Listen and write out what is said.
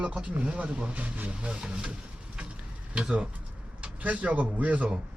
커팅 해가지고 하든지 해야 되는데, 그래서 캐시 작업 위에서.